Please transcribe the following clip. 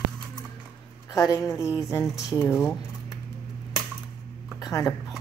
Cutting these into kind of